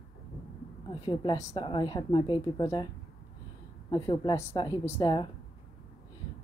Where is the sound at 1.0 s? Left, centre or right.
Centre.